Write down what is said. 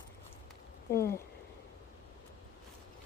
เออ